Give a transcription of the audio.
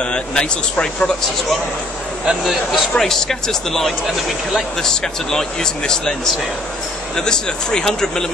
Nasal spray products as well. And the spray scatters the light, and then we collect the scattered light using this lens here. Now this is a 300mm.